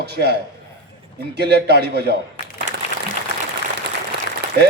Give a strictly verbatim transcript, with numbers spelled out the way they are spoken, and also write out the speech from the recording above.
पक्ष आहे, इनके लिए ताड़ी बजाओ. हे.